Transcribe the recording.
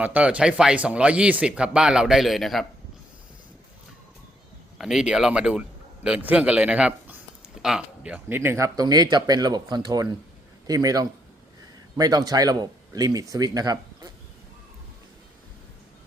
มอเตอร์ใช้ไฟ 220 ครับบ้านเราได้เลยนะครับ อันนี้เดี๋ยวเรามาดูเดินเครื่องกันเลยนะครับ เดี๋ยวนิดนึงครับ ตรงนี้จะเป็นระบบ control ที่ไม่ต้องใช้ระบบ limit switch นะครับ